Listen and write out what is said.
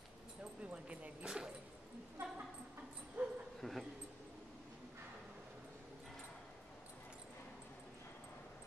Nobody want to get in your way.